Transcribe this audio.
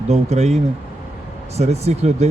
До України. Серед цих людей.